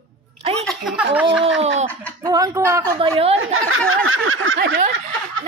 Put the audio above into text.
Ay, oh, kuhang-kuha ko ba yun? Kuha ko ba yun?